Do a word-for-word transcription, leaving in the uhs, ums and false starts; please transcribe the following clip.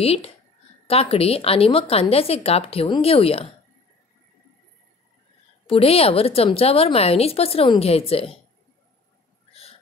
Bit, काकडी आणि मग कांद्याचे काप ठेवून घेऊया. पुढे यावर चमचाभर मायोनीज पसरवून घ्यायचंय.